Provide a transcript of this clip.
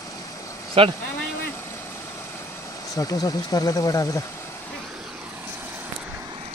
सट। सटू सटू कर लेते बेटा अभी तक।